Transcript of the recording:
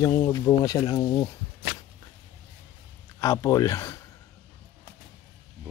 Yung bunga siya ng apple.